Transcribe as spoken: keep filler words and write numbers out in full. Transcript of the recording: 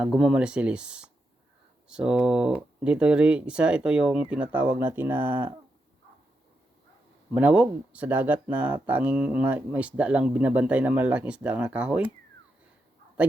Gumamalisilis. So dito isa, ito yung tinatawag natin na banawog sa dagat na tanging mga isda lang binabantay na malalaking isda na kahoy.